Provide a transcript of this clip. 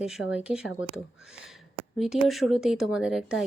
সবাইকে স্বাগত। ভিডিওর শুরুতেই তোমাদের একটা